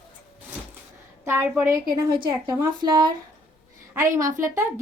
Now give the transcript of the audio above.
তারপরে কেনা হয়েছে একটা মাফলার, আর এই মাফলারটা।